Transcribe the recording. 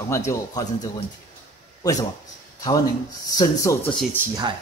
换就发生这个问题。为什么？台湾人深受这些危害。